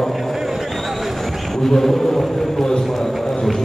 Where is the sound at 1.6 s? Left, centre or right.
Centre.